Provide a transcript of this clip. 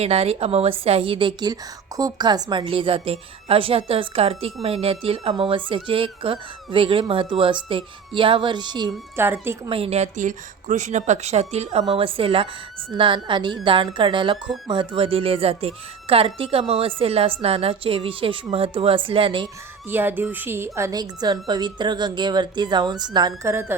येणारी अमावस्या ही देखील खूप खास मानली जाते. अशातच कार्तिक महिन्यातील अमावस्येचे एक वेगळे महत्त्व असते. यावर्षी कार्तिक महिन्यातील कृष्ण पक्षातील अमावस्येला स्नान आणि दान करण्याला खूप महत्त्व दिले जाते. कार्तिक अमावस्येला स्नानाचे विशेष महत्त्व असल्याने या दिवशी अनेक जण पवित्र गंगेवरती जाऊन स्नान करत.